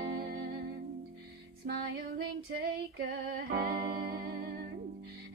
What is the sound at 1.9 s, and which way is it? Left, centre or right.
Music, right.